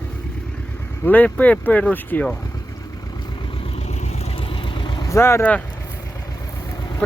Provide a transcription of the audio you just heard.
Лепи пирожки. Зараз.